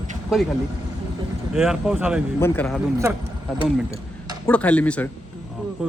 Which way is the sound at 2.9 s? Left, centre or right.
Centre.